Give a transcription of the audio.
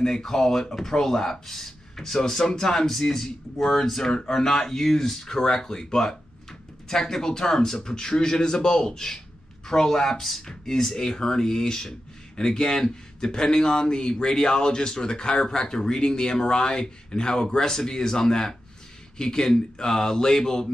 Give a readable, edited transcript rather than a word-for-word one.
They call it a prolapse. So sometimes these words are not used correctly, but technical terms, a protrusion is a bulge. Prolapse is a herniation. And again, depending on the radiologist or the chiropractor reading the MRI and how aggressive he is on that, he can label.